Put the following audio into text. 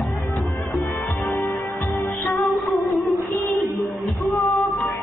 上空的阳光。